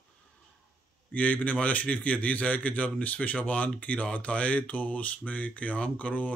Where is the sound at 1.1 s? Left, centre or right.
Left.